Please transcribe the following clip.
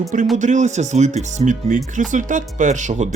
Примудрилися злити в смітник результат першого.